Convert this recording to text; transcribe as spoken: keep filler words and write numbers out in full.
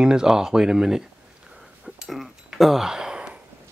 Oh, wait a minute. Oh.